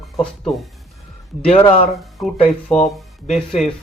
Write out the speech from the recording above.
असतो. There are two type of BFF.